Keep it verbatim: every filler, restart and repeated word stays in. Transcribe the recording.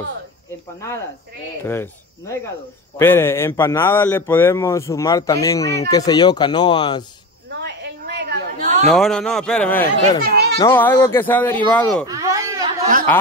Empanadas. Tres. Nuégados. Espere, empanadas le podemos sumar también, qué sé yo, canoas. No, el nuégado. No, no, no, espéreme, espéreme. No, algo que sea derivado.